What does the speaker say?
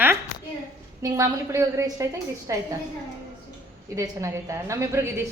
ನಿಂಗೆ ಮಾಮೂಲಿ ಪುಳಿಯೋಗರೆ ಇಷ್ಟ ಆಯ್ತಾ, ಇದು ಇಷ್ಟ ಆಯ್ತಾ? ಇದೇ ಚೆನ್ನಾಗೈತಾ? ನಮ್ಮಿಬ್ರಿಗೆ ಇದು.